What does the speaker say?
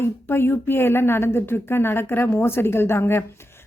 இப்போ யூபிஐயில் நடக்கிற மோசடிகள் தாங்க.